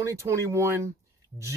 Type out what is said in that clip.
2021